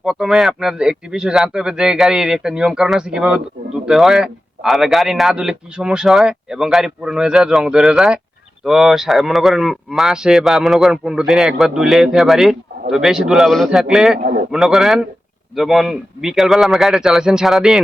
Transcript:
প্রথমে আপনার একটি বিষয় জানতে হবে যে গাড়ির একটা নিয়ম কারণ আছে কিভাবে ধুতে হয়, আর গাড়ি না ধুলে কি সমস্যা হয় এবং গাড়ি পুরনো হয়ে যায়, জং ধরে যায়। তো মনে করেন মাসে বা মনে করেন 15 দিনে একবার ধুলে ফেভারিট। তো বেশি ধুলাবালু থাকলে মনে করেন যেমন বিকালবেলা আমরা গাড়িটা চালাচ্ছেন সারাদিন।